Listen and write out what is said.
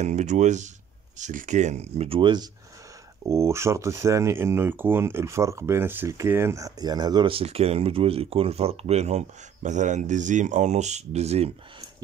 مجوز، سلكين مجوز. والشرط الثاني انه يكون الفرق بين السلكين، يعني هذول السلكين المجوز يكون الفرق بينهم مثلا ديزيم أو نص ديزيم.